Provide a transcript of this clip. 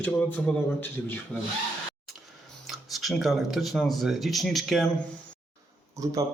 Co podoba, czy będzie podoba. Skrzynka elektryczna z liczniczkiem. Grupa.